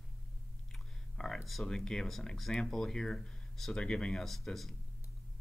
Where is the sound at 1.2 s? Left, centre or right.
Centre.